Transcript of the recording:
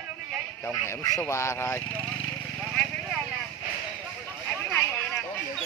Trong hẻm số 3 thôi.